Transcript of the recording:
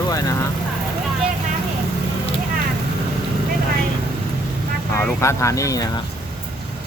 ด้วยนะฮะ ไม่แยกนะนี่ไม่อ่าน ไม่เป็นไร อ๋อลูกค้าทานนี่นะฮะ